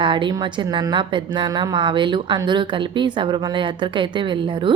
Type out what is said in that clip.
Daddy, మా చిన్నన్న, పెద్దనాన్న, మావేలు అందరూ కలిపి శబరిమల యాత్రకు అయితే వెళ్ళారు.